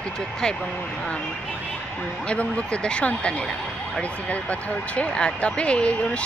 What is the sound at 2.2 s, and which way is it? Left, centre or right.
Speech, centre.